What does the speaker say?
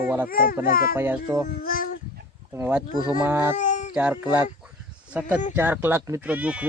હાલત ખરાબ કરી નાખી ભાઈ આજ તો. તમે વાત પૂછોમાં 4 કલાક, સખત 4 કલાક મિત્રો દુઃખ.